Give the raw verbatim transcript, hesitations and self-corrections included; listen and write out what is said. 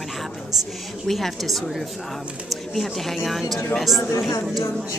What happens. We have to sort of, um, we have to hang on to the best that people do.